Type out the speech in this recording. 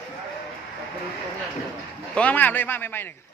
ตัวงามๆ เลย มาใหม่ๆ นี่